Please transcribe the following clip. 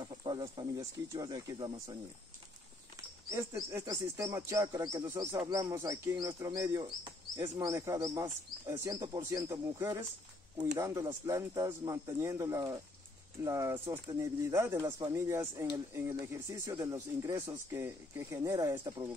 Para las familias quichuas de aquí de la Amazonía. Este sistema chacra que nosotros hablamos aquí en nuestro medio es manejado más el 100% mujeres, cuidando las plantas, manteniendo la sostenibilidad de las familias en el ejercicio de los ingresos que genera esta producción.